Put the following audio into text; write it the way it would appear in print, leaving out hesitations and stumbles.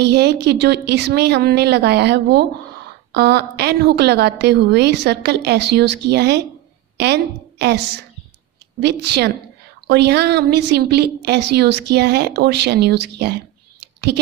है कि जो इसमें हमने लगाया है वो एन हुक लगाते हुए circle S use किया है, N S with शन, और यहाँ हमने simply S use किया है और शन यूज़ किया है, ठीक है।